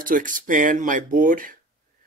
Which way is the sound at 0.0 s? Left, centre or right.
Right.